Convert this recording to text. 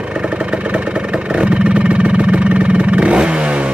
(no speech)